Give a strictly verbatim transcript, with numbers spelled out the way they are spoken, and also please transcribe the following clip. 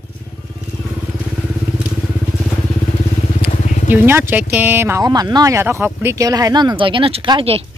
Dù nhớ trẻ trẻ mà ông mà nó giờ tao học đi kêu là hay nó rồi cái nó chỉ cái gì.